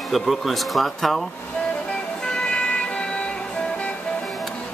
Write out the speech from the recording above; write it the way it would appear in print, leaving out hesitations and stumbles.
The Brooklyn's Clock Tower.